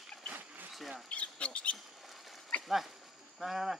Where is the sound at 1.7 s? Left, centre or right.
Centre.